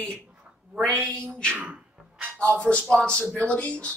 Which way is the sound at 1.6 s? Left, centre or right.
Centre.